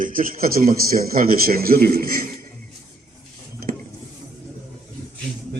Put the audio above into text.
Katılmak isteyen kardeşlerimize duyurulur.